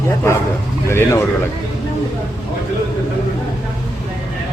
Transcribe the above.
என்ன ஒரு விளக்கு.